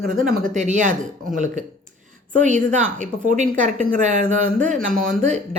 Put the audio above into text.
நமக்கு தெரியாது உங்களுக்கு. ஸோ இதுதான் இப்போ 14 கேரட்டுங்கிறத வந்து நம்ம வந்து.